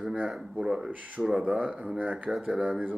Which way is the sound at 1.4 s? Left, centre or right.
Right.